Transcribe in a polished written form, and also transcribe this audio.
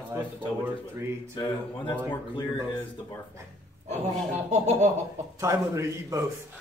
5, 4, 3, 2, The one that's more clear is the barf one. Oh. Time limit to eat both.